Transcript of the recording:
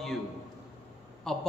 You.